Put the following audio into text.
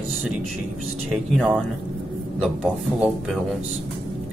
City Chiefs taking on the Buffalo Bills.